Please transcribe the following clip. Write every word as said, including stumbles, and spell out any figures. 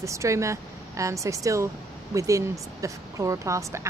The stroma, um, so still within the chloroplast but